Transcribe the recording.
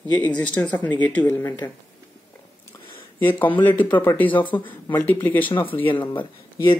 ये existence of negative element है। ये commutative properties of multiplication of real number, ये।